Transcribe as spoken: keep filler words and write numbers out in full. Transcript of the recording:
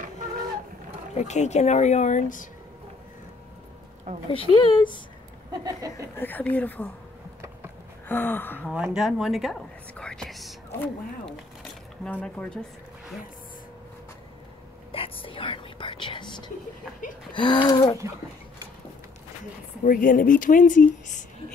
They're caking our yarns. Oh, There she is. Look how beautiful. Oh, One done, one to go. That's gorgeous. Oh, wow. No, not gorgeous? Yes. That's the yarn we purchased. We're gonna be twinsies.